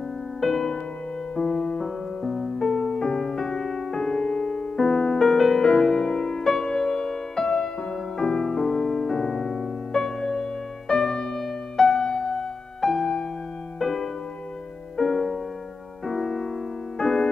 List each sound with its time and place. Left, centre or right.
0.4 s music: centre
13.7 s music: centre